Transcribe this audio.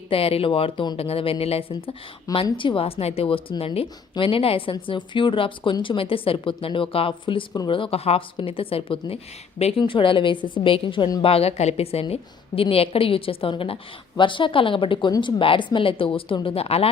తయారీలో వాడుతూ ఉంటాం కదా వెనిలా ఎసెన్స్, మంచి వాసన అయితే వస్తుందండి. Vanilla essence few drops కొంచెం అయితే సరిపోతుందండి. ఒక ఫుల్ స్పూన్ కూడా, ఒక హాఫ్ స్పూన్ అయితే సరిపోతుంది. బేకింగ్ సోడాలో వేసేసి బేకింగ్ సోడాని బాగా కలిపేసేయండి. దీన్ని ఎక్కడ యూజ్ చేస్తాం అనుకున్నా వర్షాకాలం కాబట్టి కొంచెం బ్యాడ్ స్మెల్ అయితే వస్తుంటుంది. అలా.